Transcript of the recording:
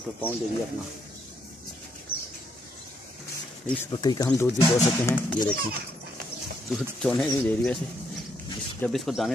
तो पाँव दे दिया अपना। इस बकरी का हम दूध भी दो सकते हैं। ये देखें, दूध चोने नहीं दे रही वैसे। जब इसको दाने।